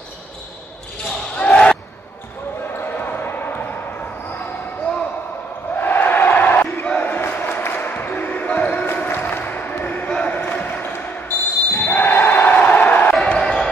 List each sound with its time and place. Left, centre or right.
1.3 s basketball bounce: centre
2.8 s basketball bounce: left
5.8 s a sound: left
10.3 s basketball bounce: left
12.5 s a sound: left
13.1 s basketball bounce: centre